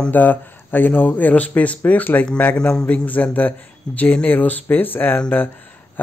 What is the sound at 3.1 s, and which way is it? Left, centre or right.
Speech, left.